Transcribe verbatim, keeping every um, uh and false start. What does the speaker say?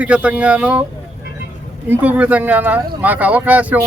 వ్యక్తిగతంగానో ఇంకొక విధంగాన మాకు అవకాశం.